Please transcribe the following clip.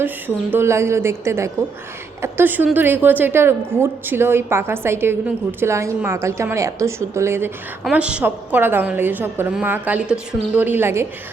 সুন্দর লাগছিল দেখতে। দেখো এত সুন্দর এ করেছে, এটা ঘুরছিল ওই পাকা সাইডে ওইগুলো ঘুরছিল। আর এই মা কালীটা আমার এত সুন্দর লেগেছে, আমার সব করা দারুণ লেগেছে, সব করা। মা কালী তো সুন্দরই লাগে।